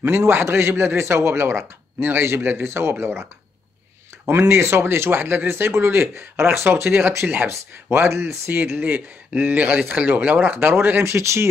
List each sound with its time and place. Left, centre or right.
0.0 s speech: right
4.3 s speech: right
8.7 s speech: right
11.1 s speech: right